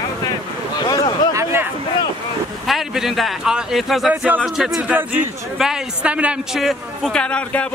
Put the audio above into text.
Hər birində etiraz aksiyaları keçiriləcək və istəmirəm ki, bu qərar qəbul.